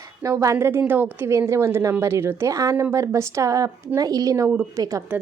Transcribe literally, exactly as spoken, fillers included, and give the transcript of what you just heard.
ನಾವು ಬಾಂದ್ರದಿಂದ ಹೋಗ್ತೀವಿ ಅಂದರೆ ಒಂದು ನಂಬರ್ ಇರುತ್ತೆ. ಆ ನಂಬರ್ ಬಸ್ ಸ್ಟಾಪ್ನ ಇಲ್ಲಿ ನಾವು ಹುಡುಕ್ಬೇಕಾಗ್ತದೆ.